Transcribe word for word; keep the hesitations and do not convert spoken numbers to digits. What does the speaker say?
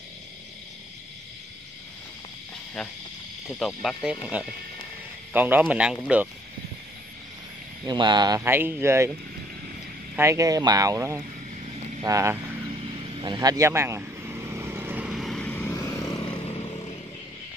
Rồi, tiếp tục bắt tiếp mọi người. Con đó mình ăn cũng được, nhưng mà thấy ghê, thấy cái màu nó là mình hết dám ăn à.